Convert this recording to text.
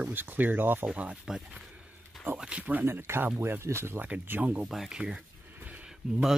It was cleared off a lot, but oh, I keep running into cobwebs. This is like a jungle back here.